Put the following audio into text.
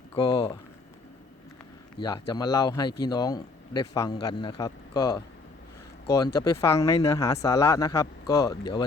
ก็ อยากจะมาเล่าให้พี่น้องได้ฟังกันนะครับ ก็ ก่อนจะไปฟังในเนื้อหาสาระนะครับ ก็เดี๋ยว